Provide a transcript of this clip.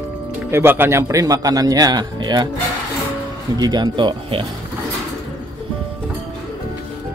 Saya bakal nyamperin makanannya ya. Giganto ya.